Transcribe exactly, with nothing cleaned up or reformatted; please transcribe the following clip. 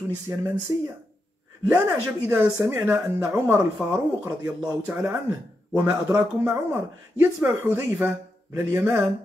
نسيا منسيا. لا نعجب إذا سمعنا أن عمر الفاروق رضي الله تعالى عنه، وما أدراكم ما عمر، يتبع حذيفة بن اليمان.